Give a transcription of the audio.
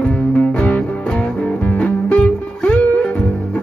(no speech)